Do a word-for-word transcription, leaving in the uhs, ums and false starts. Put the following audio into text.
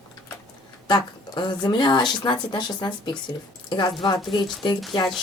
Так, е, земля шістнадцять на шістнадцять пікселів. Раз, два, три, чотири, п'ять,